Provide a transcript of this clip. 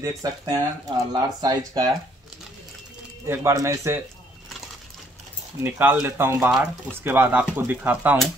देख सकते हैं लार्ज साइज का है। एक बार मैं इसे निकाल लेता हूँ बाहर, उसके बाद आपको दिखाता हूँ।